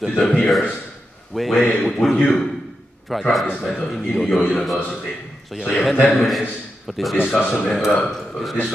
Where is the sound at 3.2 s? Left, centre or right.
Centre.